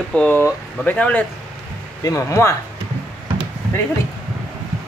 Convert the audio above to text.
Po. Babay ka ulit. Sabi mo, mwah! Dali, dali.